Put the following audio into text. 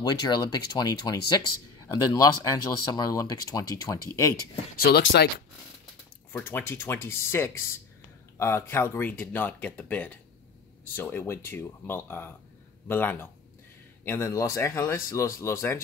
Winter Olympics 2026, and then Los Angeles Summer Olympics 2028. So it looks like for 2026, Calgary did not get the bid. So it went to Milano. And then Los Angeles.